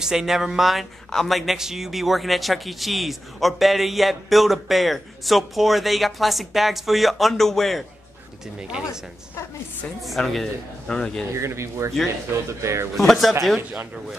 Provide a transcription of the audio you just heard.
Say never mind, I'm like next year you be working at Chuck E. Cheese, or better yet, Build-A-Bear. So poor they got plastic bags for your underwear. It didn't make any sense. That makes sense. I don't get it. I don't really get it. You're going to be working at Build-A-Bear with What's up, dude? Underwear.